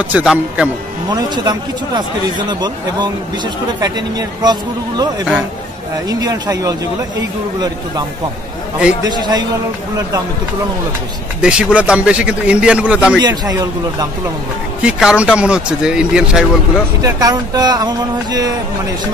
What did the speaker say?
হচ্ছে দাম কেমন? মনে হচ্ছে দাম কিছুটা আজকে রিজনেবল, এবং বিশেষ করে ফ্যাটেনিং এর ক্রস গরুগুলো এবং ইন্ডিয়ান শাহিওয়াল যেগুলো, এই গরুগুলোর একটু দাম কম। আমাদের দেশি শাহিওয়ালগুলোর দাম একটু তুলনামূলক বেশি। দেশিগুলোর দাম বেশি, কিন্তু ইন্ডিয়ান গুলোর দাম ইন্ডিয়ান শাহিওয়ালগুলোর দাম তুলনামূলক। কি কারণটা মনে হচ্ছে যে ইন্ডিয়ান শাহিওয়াল গুলো? এটার কারণটা আমার মনে হয় যে মানে।